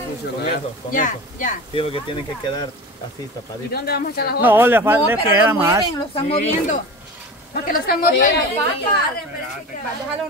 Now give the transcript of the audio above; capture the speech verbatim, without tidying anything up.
Con eso, con eso. ya, Ya. Sí, porque tienen que quedar así tapaditos. ¿Y dónde vamos a echar las No, le, le queda no, lo más. Mueven, lo están moviendo. Porque lo están moviendo. Sí. Va, déjalo.